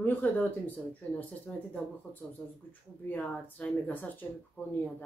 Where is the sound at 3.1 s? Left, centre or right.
Left.